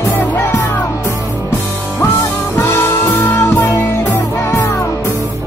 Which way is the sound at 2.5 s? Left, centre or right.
Left.